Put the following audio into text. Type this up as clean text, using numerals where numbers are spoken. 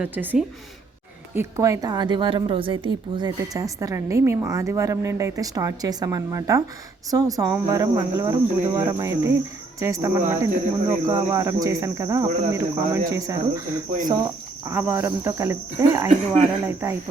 వచ్చేసి ఎక్కువ అయితే ఆదివారం రోజైతే ఈ పూజ అయితే చేస్తారండి. మేము ఆదివారం నుండి అయితే స్టార్ట్ చేసామన్నమాట. సో సోమవారం, మంగళవారం, బుధవారం అయితే చేస్తామన్నమాట. ఇంతకుముందు ఒక వారం చేశాను కదా, అప్పుడు మీరు కామెంట్ చేశారు. సో ఆ వారంతో కలిపితే 5 వారాలు అయితే అయిపోతుంది.